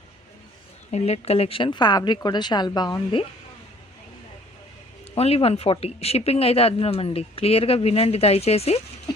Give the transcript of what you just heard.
Millet collection, fabric కూడా చాలా బాగుంది. ఓన్లీ 140. షిప్పింగ్ అయితే అదనమండి. క్లియర్గా వినండి దయచేసి.